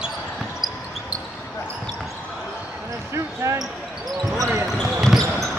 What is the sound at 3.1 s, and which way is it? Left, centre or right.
Basketball bounce, right.